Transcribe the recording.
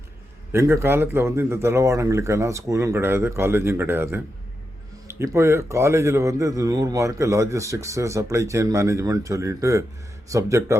எங்கள் காலத்தில் வந்து இந்த தளவாடங்களுக்கெல்லாம் ஸ்கூலும் கிடையாது, காலேஜும் கிடையாது. இப்போ காலேஜில் வந்து இது 100 mark logistics, supply chain management சொல்லிட்டு சப்ஜெக்டாக.